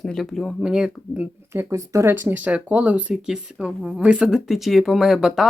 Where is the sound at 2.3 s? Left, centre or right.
Right.